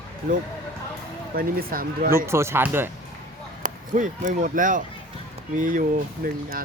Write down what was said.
ลุกใบนี้มีสามด้วย ลุก soul charge ด้วย คุยไม่หมดแล้ว มีอยู่หนึ่งอัน